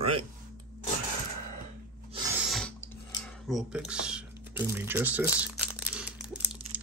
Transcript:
Right. Vulpix, do me justice.